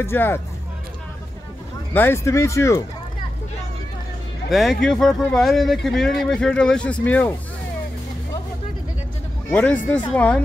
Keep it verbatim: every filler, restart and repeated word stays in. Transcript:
Jat. Nice to meet you. Thank you for providing the community with your delicious meals. What is this one?